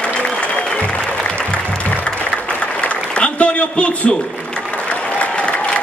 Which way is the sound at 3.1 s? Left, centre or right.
Left.